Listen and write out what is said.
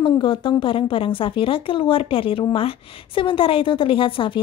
Menggotong barang-barang Safira keluar dari rumah. Sementara itu terlihat Safira